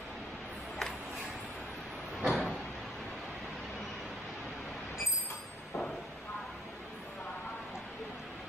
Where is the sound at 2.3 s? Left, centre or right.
Centre.